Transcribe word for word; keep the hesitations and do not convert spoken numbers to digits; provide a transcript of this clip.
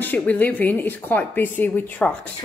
Township we live in is quite busy with trucks.